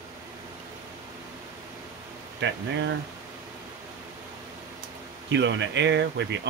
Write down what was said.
That in there. Kilo in the air, wave your